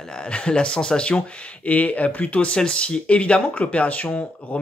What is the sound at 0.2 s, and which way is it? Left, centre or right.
Speech, left.